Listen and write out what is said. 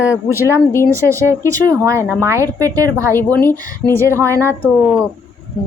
বুঝলাম দিন শেষে কিছুই হয় না, মায়ের পেটের ভাই বোনই নিজের হয় না, তো।